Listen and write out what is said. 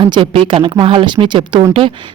అని చెప్పి కనక మహాలక్ష్మి చెప్తూ ఉంటే,